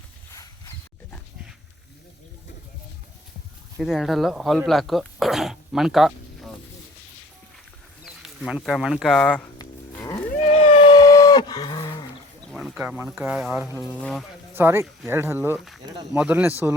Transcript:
ಇದು ಎರಡಲ್ಲು, ಹಾಲ್ ಬ್ಲ್ಯಾಕು, ಮಣ್ಕ ಮಣ್ಕ ಮಣ್ಕ ಮಣ್ಕ ಮಣ್ಕ. ಆರು ಹಲ್ಲು, ಸಾರಿ, ಎರಡು ಹಲ್ಲು, ಮೊದಲನೇ ಸೂಲು.